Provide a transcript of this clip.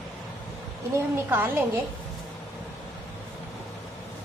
इन्हें हम निकाल लेंगे।